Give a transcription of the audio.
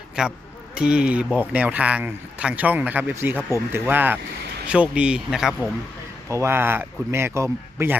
ครับที่บอกแนวทางทางช่องนะครับ FC ครับผมถือว่าโชคดีนะครับผมเพราะว่าคุณแม่ก็ไม่อยาก